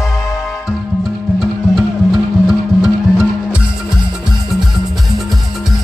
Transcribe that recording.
(no speech)